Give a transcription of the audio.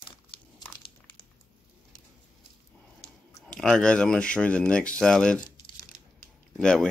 Alright guys, I'm going to show you the next salad that we